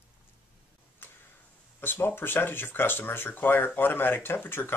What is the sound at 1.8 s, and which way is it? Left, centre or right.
Speech, left.